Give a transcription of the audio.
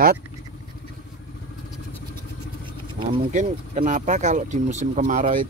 Nah, mungkin kenapa kalau di musim kemarau.